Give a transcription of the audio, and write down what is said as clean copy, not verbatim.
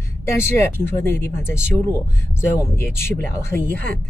但是听说那个地方在修路，所以我们也去不了了，很遗憾。